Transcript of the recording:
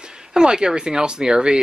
And like everything else in the RV,